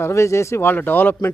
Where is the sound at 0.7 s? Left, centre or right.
Left.